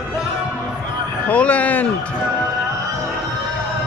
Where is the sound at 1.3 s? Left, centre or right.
Centre.